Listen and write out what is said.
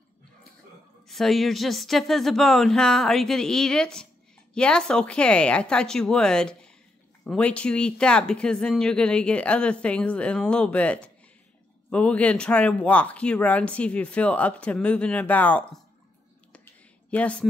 So you're just stiff as a bone, huh? Are you going to eat it? Yes? Okay. I thought you would. Wait till you eat that, because then you're going to get other things in a little bit. But we're going to try to walk you around and see if you feel up to moving about. Yes,